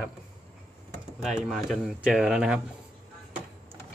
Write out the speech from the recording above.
ไล่มาจนเจอแล้วนะครับ